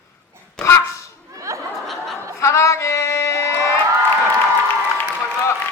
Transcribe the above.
팍! 사랑해. 감사합니다.